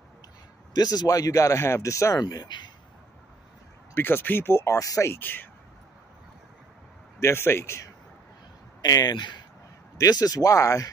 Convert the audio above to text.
This is why you got to have discernment, because people are fake. They're fake. And this is why